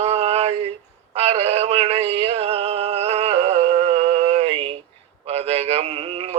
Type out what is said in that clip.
அரவணையாய் பதகம்.